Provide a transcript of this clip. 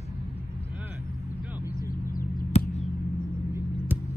Good. Go.